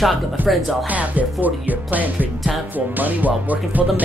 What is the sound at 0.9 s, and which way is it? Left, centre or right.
Music, right.